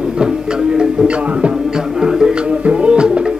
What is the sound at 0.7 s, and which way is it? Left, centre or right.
Speech, right.